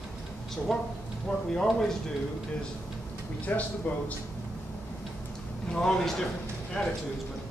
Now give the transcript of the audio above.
So what we always do is we test the boats in all these different attitudes, but